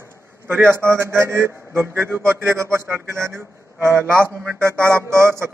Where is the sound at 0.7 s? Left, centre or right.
Right.